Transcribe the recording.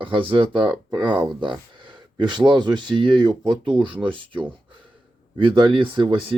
газета «Правда». Пішла з усією потужністю від Аліси Васильєвої.